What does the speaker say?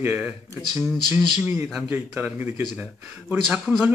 그 진심이 담겨 있다는 게 느껴지네요. 우리 작품 설명.